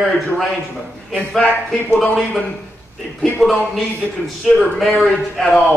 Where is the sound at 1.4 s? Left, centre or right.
Left.